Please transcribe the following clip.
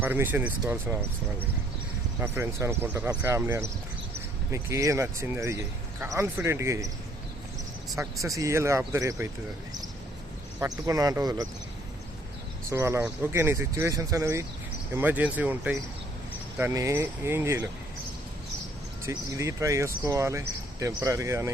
Permission తీసుకోవాల్సిన అవసరం లేదు. నా ఫ్రెండ్స్ అనుకుంటారు, నా ఫ్యామిలీ అనుకుంటారు. నీకు ఏ నచ్చింది అది చేయి, కాన్ఫిడెంట్గా చేయి. సక్సెస్ ఇయ్యాలి కాకపోతే రేపు అవుతుంది. అది పట్టుకున్నా అంటే వదలద్దు. సో అలా ఉంటుంది. ఓకే, నీ సిచ్యువేషన్స్ అనేవి ఎమర్జెన్సీ ఉంటాయి, దాన్ని ఏం చేయలేం. ఇది ట్రై చేసుకోవాలి టెంపరీగా అని.